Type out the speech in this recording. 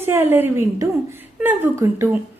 అల్లరి వింటూ నవ్వుకుంటూ.